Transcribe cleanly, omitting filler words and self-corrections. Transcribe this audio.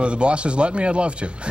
The bosses let me, I'd love to.